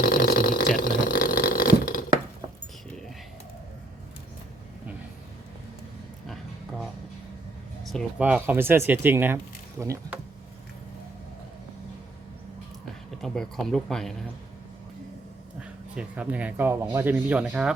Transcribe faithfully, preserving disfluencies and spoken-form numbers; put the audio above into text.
เป็น ศูนย์จุดเจ็ด นะครับ โอเค อืม อ่ะก็ สรุปว่าคอมเพรสเซอร์เสียจริงนะครับ ตัวนี้ อ่ะเดี๋ยวต้องเบิกคอมลูกใหม่นะครับ อ่ะโอเคครับ ยังไงก็หวังว่าจะมีประโยชน์นะครับ